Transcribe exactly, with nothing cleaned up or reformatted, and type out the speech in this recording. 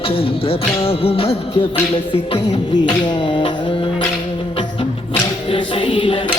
చంద్రబాహు మధ్య విలసితేంద్రియా.